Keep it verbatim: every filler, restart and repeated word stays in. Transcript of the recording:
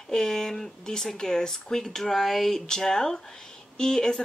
Eh, dicen que es Quick Dry Gel y es de